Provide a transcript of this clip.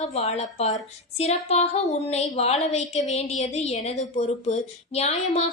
வாழப்பார். சிறப்பாக உன்னை வாழ வைக்க வேண்டியது எனது பொறுப்பு. நியாயமாக.